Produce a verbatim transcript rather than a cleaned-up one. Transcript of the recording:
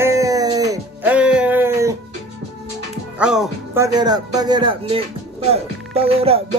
Hey, hey. Oh, fuck it up, fuck it up, Nick. Fuck, fuck it up.